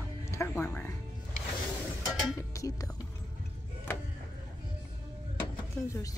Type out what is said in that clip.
Tart warmer. These are cute though. Those are